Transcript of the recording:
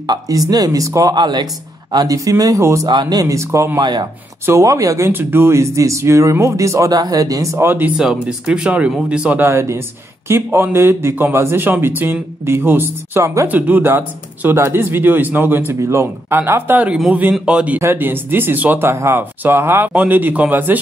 His name is called Alex, and the female host, her name is called Maya. So what we are going to do is this. You remove these other headings, all this description, remove these other headings, keep only the conversation between the hosts. So I'm going to do that so that this video is not going to be long. And after removing all the headings, this is what I have. So I have only the conversation.